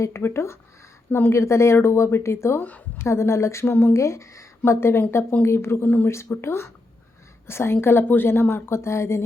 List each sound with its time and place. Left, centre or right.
0.0 s speech: left
2.6 s a woman's voice: left
3.0 s speech: left
6.1 s speech: left